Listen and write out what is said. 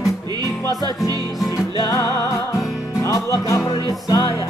И позади земля, облака прорезая.